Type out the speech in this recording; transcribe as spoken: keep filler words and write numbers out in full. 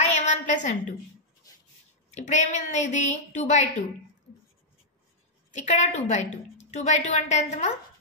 M one plus M two. ఇప్పుడు ఏమైంది ఇది? Two by two. ఇక్కడ two by two. Two by two అంటే ఎంతమా?